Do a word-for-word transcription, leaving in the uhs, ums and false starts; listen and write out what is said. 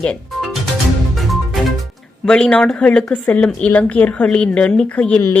வெளிநாடுகளுக்கு செல்லும் இலங்கையர்களின் எண்ணிக்கையில்.